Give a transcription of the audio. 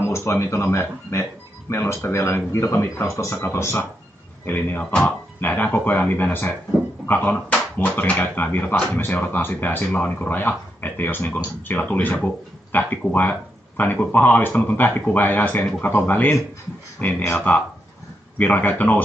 Varmuustoimintona meillä on sitten vielä niin virtamittaus tuossa katossa, eli niin, nähdään koko ajan livenä se katon moottorin käyttämä virta, ja me seurataan sitä, ja sillä on niin raja, että jos niin kuin siellä tulisi joku tähtikuva tai niin kuin paha aavistamaton tähtikuva ja jää siihen niin kuin katon väliin, niin virran käyttö nousee.